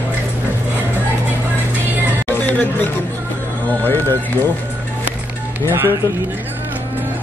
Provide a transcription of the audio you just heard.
Ito yung red may kimchi. Okay, let's go. Tingnan sa'yo, tol.